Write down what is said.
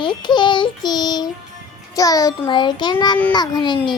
খেলছি। চলো তোমাদেরকে রান্নাঘরে নিয়ে।